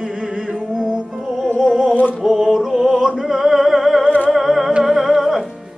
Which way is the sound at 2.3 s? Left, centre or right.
Centre.